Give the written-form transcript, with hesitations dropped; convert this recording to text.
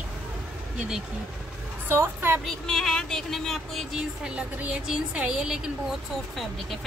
ये देखिए soft fabric में है, देखने में आपको ये जीन्स लग रही है, जीन्स है ये, लेकिन बहुत सॉफ्ट फैब्रिक है।